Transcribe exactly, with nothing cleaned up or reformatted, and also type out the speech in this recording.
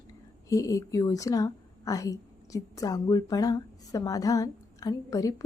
ही एक योजना आहे जी चांगुलपणा, समाधान आणि परिपूर्ण.